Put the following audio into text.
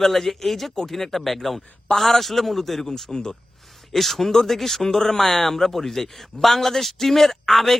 যে এই যে কঠিন একটা ব্যাকগ্রাউন্ড, পাহাড় আসলে মূলত এরকম সুন্দর। এই সুন্দর দেখি সুন্দরের মায়ায় আমরা পড়ে যাই। বাংলাদেশ টিমের আবেগ।